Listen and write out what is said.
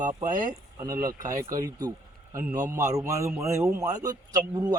બાપાએ અને લખાએ કર્યું તું અને નોમ મારું મારું મને એવું મારે તો ચબરું.